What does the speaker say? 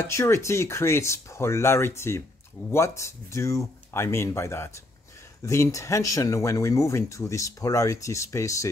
Maturity creates polarity. What do I mean by that? The intention when we move into these polarity spaces